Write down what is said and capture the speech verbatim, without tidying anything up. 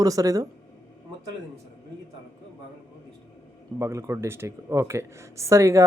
ಊರು ಸರ್ ಇದು? ಮುತ್ತಲದಿನ್ನಿ sir, Bilagi taluk, Bagalkot district. Bagalkot district, okay sir. ಈಗ.